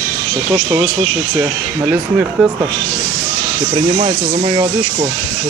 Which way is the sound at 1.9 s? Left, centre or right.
Centre.